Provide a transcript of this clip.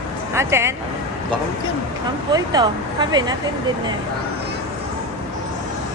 Atin? Dakal ken. Ampo ito. Sabi natin din eh.